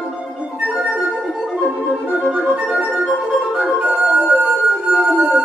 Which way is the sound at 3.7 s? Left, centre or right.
Right.